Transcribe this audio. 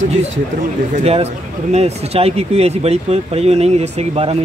क्षेत्र में देखा जाता है। ग्यारसपुर में सिंचाई की कोई ऐसी बड़ी परियोजना नहीं है जिससे कि 12 महीने।